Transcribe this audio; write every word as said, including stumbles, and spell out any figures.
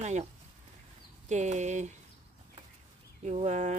Này nhở chị dù.